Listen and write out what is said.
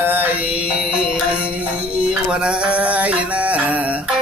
Waraina.